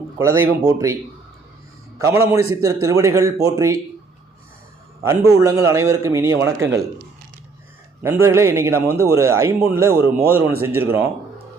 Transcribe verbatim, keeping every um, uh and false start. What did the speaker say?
குலதெய்வம் போற்றி. கமலமுனி சித்தர் திருவடிகள் போற்றி. அன்பு உள்ளங்கள் அனைவருக்கும் இனிய வணக்கங்கள். நண்பர்களே, இன்றைக்கி நம்ம வந்து ஒரு ஐம்பொன்னில் ஒரு மோதிரம் ஒன்று செஞ்சுருக்கிறோம்.